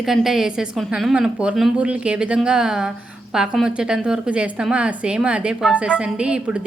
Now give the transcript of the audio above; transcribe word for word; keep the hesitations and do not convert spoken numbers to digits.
కంటే వేసేసుకుంటున్నాను. మనం పూర్ణం బూరెలకి ఏ విధంగా పాకం వచ్చేటంత వరకు చేస్తామో ఆ సేమ్ అదే ప్రాసెస్ అండి. ఇప్పుడు.